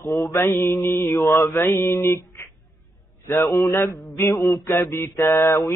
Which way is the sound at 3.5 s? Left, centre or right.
Left.